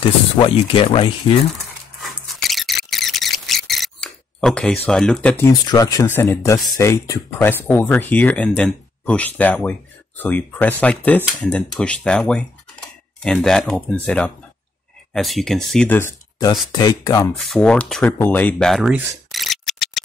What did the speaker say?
This is what you get right here. Okay, so I looked at the instructions and it does say to press over here and then push that way. So you press like this and then push that way, and that opens it up. As you can see, this does take 4 AAA batteries.